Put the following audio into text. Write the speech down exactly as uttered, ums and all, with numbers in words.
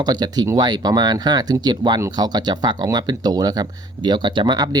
ก็จะทิ้งไว้ประมาณ ห้าถึงเจ็ด วัน เขาก็จะฟักออกมาเป็นโตนะครับ เดี๋ยวก็จะมาอัปเดต